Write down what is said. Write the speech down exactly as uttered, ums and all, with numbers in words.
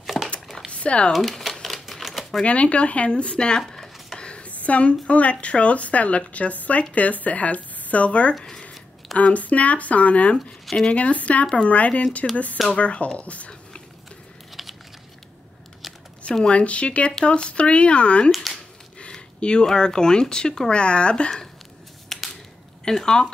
So we're gonna go ahead and snap some electrodes that look just like this. It has silver um, snaps on them, and you're gonna snap them right into the silver holes. So once you get those three on, you are going to grab an alcohol.